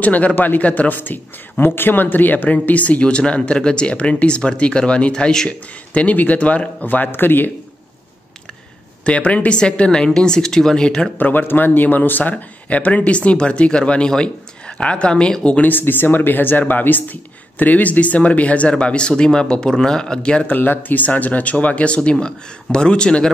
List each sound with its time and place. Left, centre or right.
0.0 s speech: left
0.9 s speech: left; by 5.6 s centre
5.9 s speech: left
9.0 s speech: left
11.1 s speech: left; by 15.3 s centre
15.6 s speech: left; by 20.4 s centre
20.4 s speech: left; by 23.3 s centre